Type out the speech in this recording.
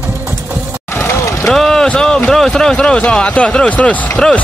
Terus Om, terus, terus, terus. Oh, aduh, terus, terus, terus.